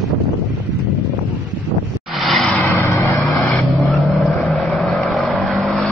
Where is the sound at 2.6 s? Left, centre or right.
Left.